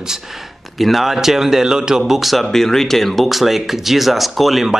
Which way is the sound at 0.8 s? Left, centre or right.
Centre.